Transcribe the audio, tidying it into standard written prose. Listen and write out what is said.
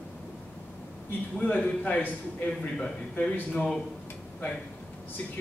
It will advertise to everybody. There is no like security.